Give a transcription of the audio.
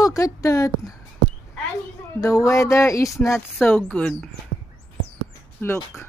Look at that. The weather is not so good. Look.